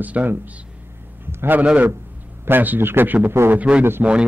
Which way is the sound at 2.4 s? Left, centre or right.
Right.